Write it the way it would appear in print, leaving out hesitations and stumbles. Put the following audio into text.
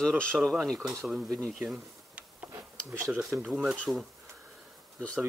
Rozczarowani końcowym wynikiem. Myślę, że w tym dwumeczu zostawiliśmy.